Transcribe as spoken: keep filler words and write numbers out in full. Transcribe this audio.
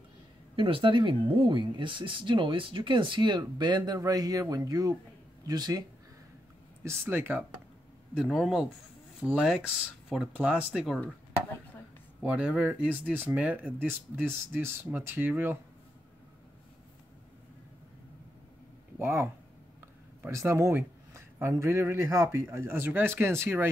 You know, it's not even moving. It's, it's you know, it's, you can see it bending right here when you, you see, it's like a the normal flex for the plastic or whatever is this this this this material. Wow, but it's not moving. I'm really, really happy. As you guys can see right